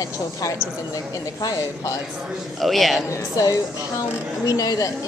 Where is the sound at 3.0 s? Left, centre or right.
Left.